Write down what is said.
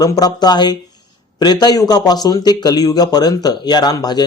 प्राप्त आहे. त्रेतायुगापासून ते कलियुगापर्यंत या रानभाज्या.